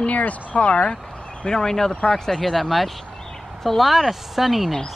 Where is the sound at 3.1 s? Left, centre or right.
Centre.